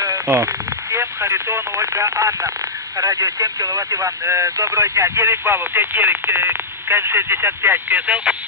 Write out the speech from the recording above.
О. 7, Харитон, Ольга, Анна. Радио 7, Киловатт Иван. Доброго дня. 9 баллов, 5-9, КН-65, КСЛ.